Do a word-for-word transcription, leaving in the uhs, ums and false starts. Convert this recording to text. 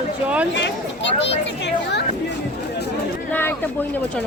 জল না, একটা বই নেবো, চলো।